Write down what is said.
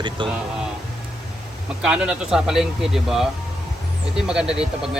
322. Oo. Magkano na to sa palengke, di ba? Ito yung maganda dito pag